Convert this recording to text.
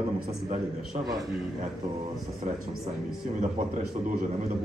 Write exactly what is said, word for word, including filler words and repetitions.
Gledamo šta se dalje dešava i eto, sa srećom sa emisijom i da potraje što duže, nemoj da.